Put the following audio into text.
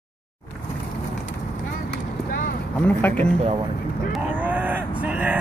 I'm gonna fucking.